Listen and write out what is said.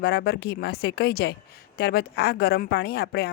બરાબર ઘીમાં શેકાઈ જાય ત્યારબાદ આ ગરમ પાણી આપણે.